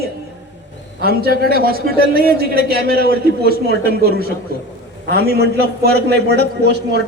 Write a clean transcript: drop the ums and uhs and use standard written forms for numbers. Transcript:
आमच्याकडे हॉस्पिटल नाहीये जिकडे कॅमेरावरती पोस्टमॉर्टम करू शकतो. आम्ही म्हटलं, फरक नाही पडत, पोस्टमॉर्टम.